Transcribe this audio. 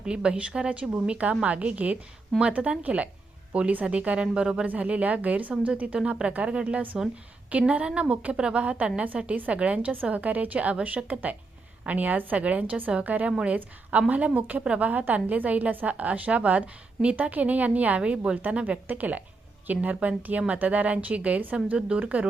आपली बहिष्काराची भूमिका मागे घेत मतदान केलंय. पोलीस अधिकाऱ्यांबरोबर झालेल्या गैरसमजुतीतून हा प्रकार घडला असून किन्नरांना मुख्य प्रवाहात आणण्यासाठी सगळ्यांच्या सहकार्याची आवश्यकता आहे आणि आज सगळ्यांच्या सहकार्यामुळेच आम्हाला मुख्य प्रवाहात आणले जाईल असा आशावाद नीता केने यांनी यावेळी बोलताना व्यक्त केलाय. किन्नरपंथीय मतदारांची गैरसमजूत दूर करून.